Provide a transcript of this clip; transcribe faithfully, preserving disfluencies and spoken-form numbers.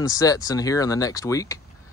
Sets in here in the next week.